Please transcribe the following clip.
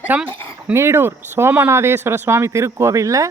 நீடூர் சோமநாதேஸ்வர சுவாமி திருக்கோவிலில்.